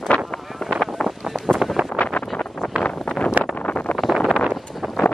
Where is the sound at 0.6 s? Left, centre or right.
Centre.